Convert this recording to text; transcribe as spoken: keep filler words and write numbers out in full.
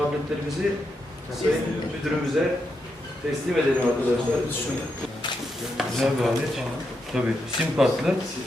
Tabletlerimizi Sayın Müdürümüze teslim edelim arkadaşlar. Güzel bir alet. Tabii sim kartlı.